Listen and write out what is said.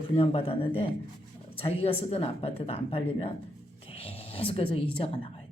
분양받았는데 자기가 쓰던 아파트가 안 팔리면 계속해서 이자가 나가야 돼요.